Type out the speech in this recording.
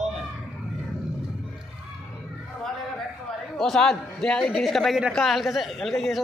ओ साथ ध्यान, ग्रीस का पैकेट रखा है, हल्का से हल्का ग्रीस।